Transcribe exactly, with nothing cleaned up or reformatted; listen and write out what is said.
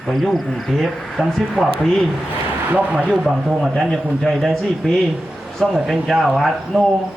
ไปอยู่กรุงเทพตั้งสิบกว่าปี ลบมาอยู่บางทงอาจารย์ยาคุณใจได้สี่ปีส่งให้เป็นเจ้าวัดโน